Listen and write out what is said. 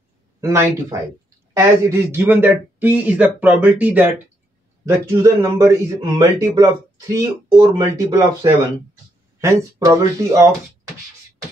95. As it is given that P is the probability that the chosen number is multiple of 3 or multiple of 7, hence probability of